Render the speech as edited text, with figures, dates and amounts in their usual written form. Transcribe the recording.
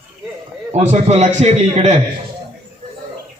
ಒಂದ್ ಸ್ವಲ್ಪ ಲಕ್ಷ್ಯ ಇರಲಿ ಈ ಕಡೆ.